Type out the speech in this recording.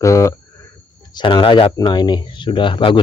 ke sarang rayap. Nah, ini sudah bagus.